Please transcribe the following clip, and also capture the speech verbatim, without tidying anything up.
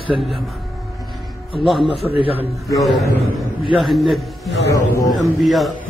سلم. اللهم فرج عنا يا رب بجاه النبي والأنبياء.